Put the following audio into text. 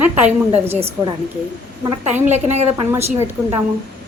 Time ఉండదు చేసుకోవడానికి. మనకు టైం లేకనే కదా పని మనుషులు పెట్టుకుంటాము.